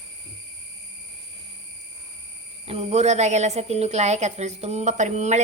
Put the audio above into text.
ನಮಗೆ ಬೋರಾದಾಗೆಲ್ಲ ಸಹ ತಿನ್ನೋಕೆ ಲಾಯಕ್ ಆಯ್ತು ಫ್ರೆಂಡ್ಸ್. ತುಂಬ ಪರಿಮಳ.